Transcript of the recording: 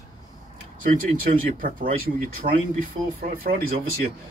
So in terms of your preparation, were you trained before Friday's obviously a